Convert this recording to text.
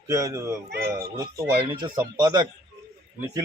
वृत्तवाहिनीचे संपादक निखिल.